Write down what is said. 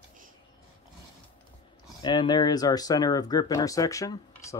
And there is our center of grip intersection. So